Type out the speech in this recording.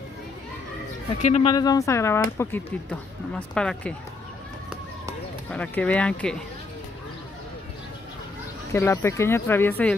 Aquí nomás les vamos a grabar poquitito, nomás para que vean que la pequeña traviesa y el